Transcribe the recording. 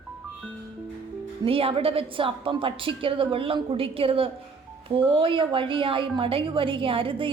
നീ അവിടെ വെച്ച് അപ്പം ഭക്ഷിക്കരുത്, വെള്ളം കുടിക്കരുത്, പോയ വഴിയായി മടങ്ങി വരിക അരുത്.